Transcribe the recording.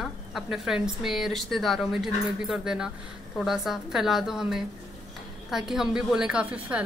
अपने फ्रेंड्स में, रिश्तेदारों में, जिनमें भी कर देना, थोड़ा सा फैला दो हमें, ताकि हम भी बोलें काफ़ी फैला।